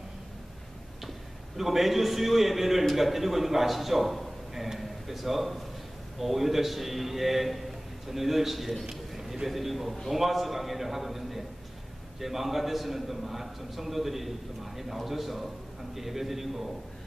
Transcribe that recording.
그리고 매주 수요 예배를 우리가 드리고 있는 거 아시죠? 예, 그래서 오후 8시에, 저녁 8시에 예배 드리고 로마서 강해를 하고 있는데, 제 마음 같아서는 또 좀 성도들이 또 많이 나오셔서 함께 예배 드리고.